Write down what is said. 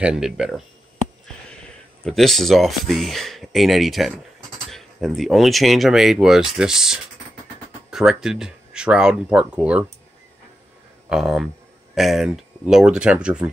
Did better. But this is off the A9010. And the only change I made was this corrected shroud and part cooler, and lowered the temperature from